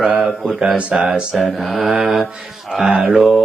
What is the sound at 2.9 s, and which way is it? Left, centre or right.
Speech, right.